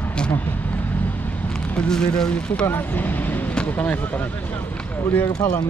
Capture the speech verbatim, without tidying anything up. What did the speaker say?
ওই যে যেটা ওই যে পোকা না, পোকা নাই, পোকা নাই, ওটি আগে ফালান।